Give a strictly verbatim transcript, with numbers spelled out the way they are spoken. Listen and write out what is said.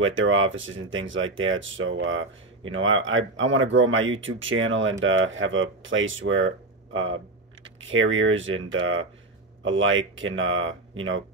At their offices and things like that. So, uh, you know, I, I, I want to grow my YouTube channel and uh, have a place where uh, carriers and uh, alike can, uh, you know,